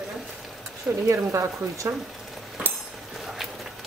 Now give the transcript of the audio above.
Şöyle yarım daha koyacağım.